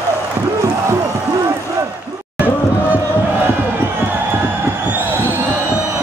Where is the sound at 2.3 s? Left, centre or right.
Right.